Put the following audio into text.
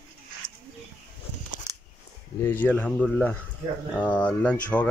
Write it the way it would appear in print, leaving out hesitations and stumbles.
ले जी अल्हम्दुलिल्लाह लंच हो।